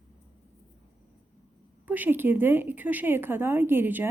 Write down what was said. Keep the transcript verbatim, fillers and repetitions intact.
Bu şekilde köşeye kadar geleceğim.